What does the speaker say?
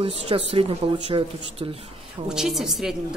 Сейчас в среднем получает учитель? Учитель в среднем.